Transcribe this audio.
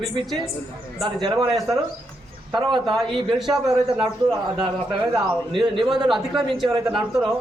పిలిపించి దాన్ని జరిమానా వేస్తారు. తర్వాత ఈ బెల్ట్ షాప్ ఎవరైతే నడుపుతారో, నిబంధనలు అతిక్రమించి ఎవరైతే నడుపుతారో.